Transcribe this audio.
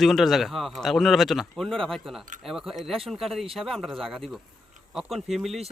2 ঘন্টার জায়গা। হ্যাঁ। আর অন্যরা পাইতো না? অন্যরা পাইতো না। এবার রেশন কার্ডের হিসাবে আমরা জায়গা দিব। অকন ফ্যামিলি।